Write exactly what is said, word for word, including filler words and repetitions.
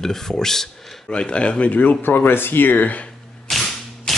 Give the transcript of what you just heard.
The force. Right, I have made real progress here.